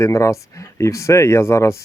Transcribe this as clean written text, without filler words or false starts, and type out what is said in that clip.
Один раз і все. Я зараз.